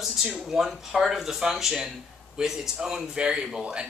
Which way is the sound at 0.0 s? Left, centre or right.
Centre.